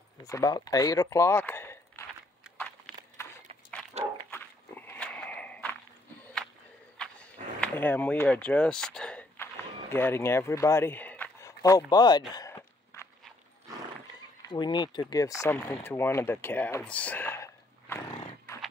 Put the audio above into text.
It's about 8 o'clock. And we are just getting everybody. Oh, Bud, we need to give something to one of the calves.